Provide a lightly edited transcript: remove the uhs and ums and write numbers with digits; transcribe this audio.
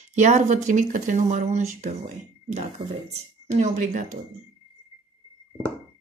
Iar vă trimit către numărul 1 și pe voi, dacă vreți. Nu e obligatoriu.